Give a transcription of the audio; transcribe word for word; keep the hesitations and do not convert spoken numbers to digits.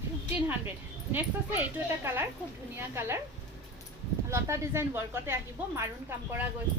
Fifteen hundred. Next আছে এইটো এটা কালাৰ, খুব ধুনীয়া কালাৰ, লতা ডিজাইন ৱৰ্কতে আহিব, মাৰুণ কাম কৰা গৈছে।